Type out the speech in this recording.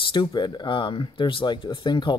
Stupid. There's like a thing called